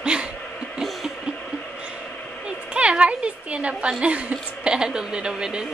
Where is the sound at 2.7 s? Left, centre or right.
Centre.